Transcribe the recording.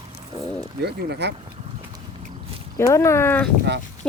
เยอะอยู่นะครับ เยอะนะ ครับ